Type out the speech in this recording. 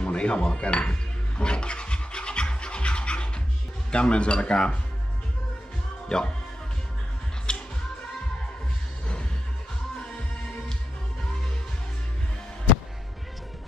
Semmonen ihan vaan kärki. Kämmenselkää. Ja.